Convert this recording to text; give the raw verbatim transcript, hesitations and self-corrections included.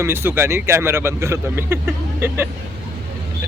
मी सुखाने कॅमेरा बंद करतो मी.